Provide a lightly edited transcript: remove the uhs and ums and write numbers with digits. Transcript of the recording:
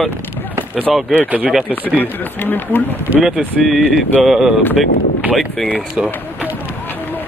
It's all good because we got to see the swimming pool. We got to see the big lake thingy. So.